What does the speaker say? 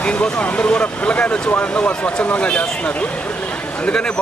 దీనికోసం అందరూ కూడా పిల్లకాయలు వచ్చి వాళ్ళందరూ వాళ్ళు స్వచ్ఛందంగా చేస్తున్నారు. అందుకనే.